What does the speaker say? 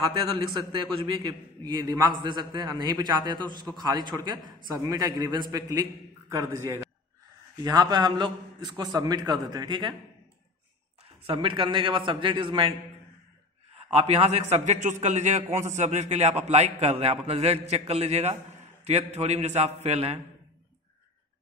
चाहते हैं तो लिख सकते हैं कुछ भी कि ये रिमार्क्स दे सकते हैं, और नहीं भी चाहते हैं तो उसको खाली छोड़ के सबमिट या ग्रीवेंस पे क्लिक कर दीजिएगा। यहाँ पर हम लोग इसको सबमिट कर देते हैं, ठीक है। सबमिट करने के बाद subject is mind, आप यहाँ से एक सब्जेक्ट चूज कर लीजिएगा, कौन सा सब्जेक्ट के लिए आप अप्लाई कर रहे हैं। आप अपना रिजल्ट चेक कर लीजिएगा। टीएथ थ्योरी में जैसे आप फेल हैं।